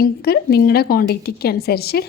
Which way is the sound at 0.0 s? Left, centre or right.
Left.